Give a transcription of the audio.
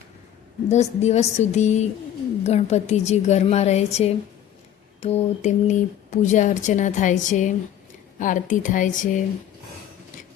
10 દિવસ સુધી ગણપતિજી ઘરમાં રહે છે, તો તેમની પૂજા અર્ચના થાય છે, આરતી થાય છે.